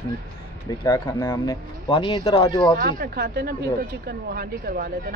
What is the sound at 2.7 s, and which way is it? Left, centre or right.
Speech, right.